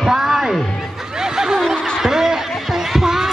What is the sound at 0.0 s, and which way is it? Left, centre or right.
Music, centre.